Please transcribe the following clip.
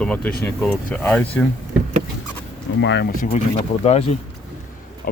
Автоматичній коробці Aisin. Ми маємо сьогодні на продажі.